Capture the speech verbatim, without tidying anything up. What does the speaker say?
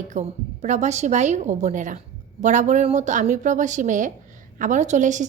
আলাইকুম প্রবাসী ভাই ও বোনেরা, বরাবরের মতো আমি প্রবাসী মেয়ে আবারও চলে এসেছি।